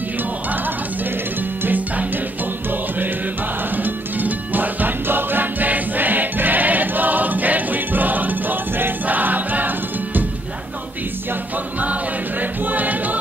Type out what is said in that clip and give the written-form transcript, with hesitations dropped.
Hace está en el fondo del mar, guardando grandes secretos que muy pronto se sabrán. La noticia ha formado el revuelo.